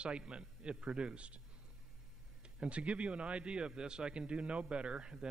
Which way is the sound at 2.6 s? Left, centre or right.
Right.